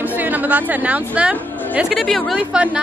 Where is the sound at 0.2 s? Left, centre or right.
Right.